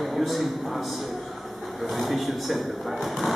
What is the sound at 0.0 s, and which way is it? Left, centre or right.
A man's voice, centre.